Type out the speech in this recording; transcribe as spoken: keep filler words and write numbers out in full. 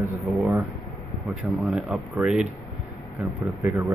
Reservoir, which I'm gonna upgrade. I'm gonna put a bigger